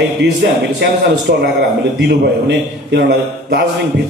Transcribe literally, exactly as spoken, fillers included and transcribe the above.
बिच नै हामीले सानो सानो स्टल राखेर हामीले दिनुभयो भने तिनीहरूलाई दार्जिलिङभित्र।